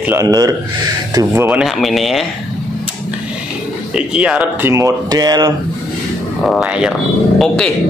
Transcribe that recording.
Delok, Lur, dawane hak mene. Iki arep di model layer. Oke.